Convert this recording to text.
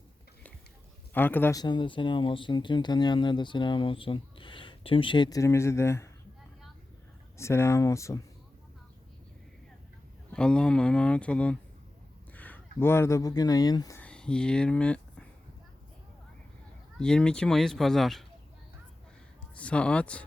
Arkadaşlarına da selam olsun. Tüm tanıyanlara da selam olsun. Tüm şehitlerimize de selam olsun. Allah'ıma emanet olun. Bu arada bugün ayın 22 Mayıs Pazar. Saat